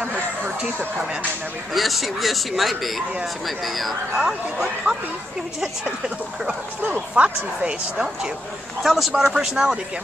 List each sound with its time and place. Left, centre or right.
0.0 s a sound: centre
1.7 s speech: centre
4.2 s speech: centre